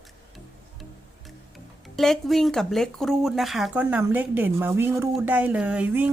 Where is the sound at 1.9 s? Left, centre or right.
Centre.